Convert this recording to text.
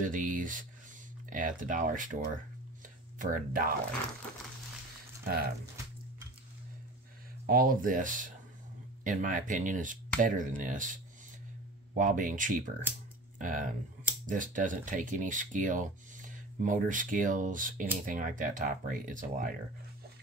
Of these at the dollar store for $1. All of this, in my opinion, is better than this while being cheaper. This doesn't take any skill, motor skills, anything like that to operate. It's a lighter.